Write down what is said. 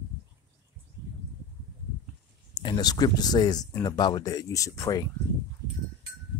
And the scripture says in the Bible that you should pray.